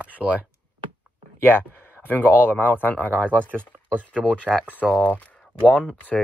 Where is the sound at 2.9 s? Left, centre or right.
Left.